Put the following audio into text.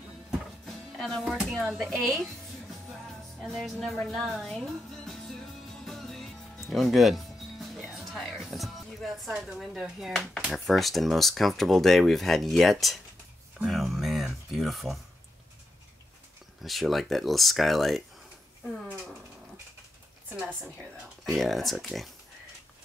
And I'm working on the 8th, and there's number 9. Doing good. Yeah, I'm tired. You outside the window here. Our first and most comfortable day we've had yet. Oh man, beautiful. I sure like that little skylight. It's a mess in here though. Yeah, it's okay.